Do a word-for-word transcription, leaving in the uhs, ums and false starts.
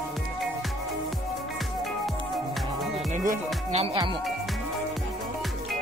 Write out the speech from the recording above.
Nah, nunggu ngamuk-ngamuk.